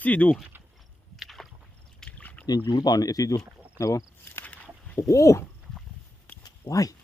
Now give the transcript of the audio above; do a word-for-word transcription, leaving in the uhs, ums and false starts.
ซีดู ยังอยู่หรือเปล่าเนี่ย FC ดูนะครับผม โอ้โห ว้าย